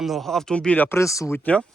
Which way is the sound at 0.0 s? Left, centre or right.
Centre.